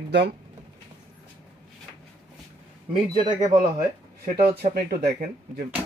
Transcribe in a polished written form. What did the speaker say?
একদম মিট যেটাকে বলা হয় সেটা হচ্ছে আপনি একটু দেখেন যে।